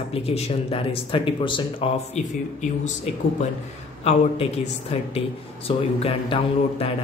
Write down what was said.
Application that is 30% off if you use a coupon OurTechies 30, so you can download that.